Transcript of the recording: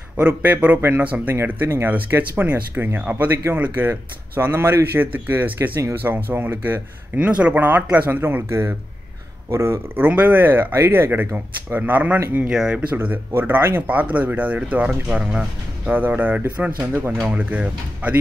ஒரு பேப்பரோ பெண்ணோ சம்திங் எடுத்து நீங்கள் அதை ஸ்கெட்ச் பண்ணி வச்சுக்குவீங்க. அப்போதைக்கு உங்களுக்கு ஸோ அந்த மாதிரி விஷயத்துக்கு ஸ்கெட்சிங் யூஸ் ஆகும். ஸோ உங்களுக்கு இன்னும் சொல்லப்போனால் ஆர்ட் கிளாஸ் வந்துட்டு உங்களுக்கு ஒரு ரொம்பவே ஐடியா கிடைக்கும். நார்மலாக நீங்கள் எப்படி சொல்கிறது, ஒரு ட்ராயிங்கை பார்க்குறத விட அதை எடுத்து வரைஞ்சி பாருங்களேன். ஸோ அதோட டிஃப்ரென்ஸ் வந்து கொஞ்சம் உங்களுக்கு.